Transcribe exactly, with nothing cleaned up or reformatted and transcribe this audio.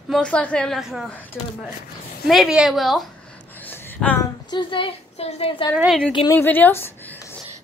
Most likely I'm not gonna do it, but maybe I will. Um, Tuesday, Thursday, and Saturday I do gaming videos.